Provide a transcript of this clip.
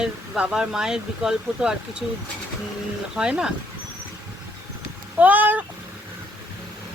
বাবার মায়ের বিকল্প তো আর কিছু হয় না। ওর।